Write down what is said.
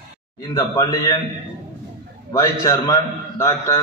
இந்த பள்ளியின் vice chairman doctor.